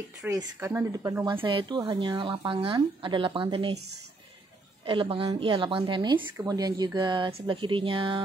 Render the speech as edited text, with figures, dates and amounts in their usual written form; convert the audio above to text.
Trees, karena di depan rumah saya itu hanya lapangan, ada lapangan tenis. Lapangan tenis, kemudian juga sebelah kirinya.